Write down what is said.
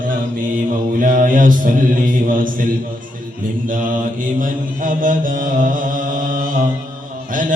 مولاي صل وسلم دائما أبدا.